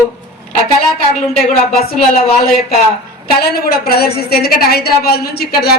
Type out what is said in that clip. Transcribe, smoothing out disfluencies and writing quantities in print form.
ఆ కళాకారులు ఉంటే కూడా బస్సులలో వాళ్ళ యొక్క కళను కూడా ప్రదర్శిస్తే, ఎందుకంటే హైదరాబాద్ నుంచి ఇక్కడ దాకా.